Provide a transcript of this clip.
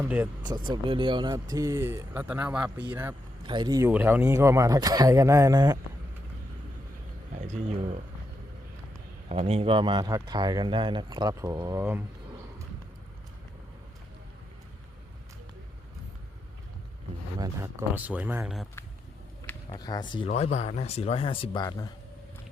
อัปเดตสดๆเร็วๆนะครับ ที่รัตนวาปีนะครับใครที่อยู่แถวนี้ก็มาทักทายกันได้นะฮะ ใครที่อยู่ แถวนี้ก็มาทักทายกันได้นะครับผม บ้านพักก็สวยมากนะครับ ราคา 400 บาทนะ 450 บาทนะ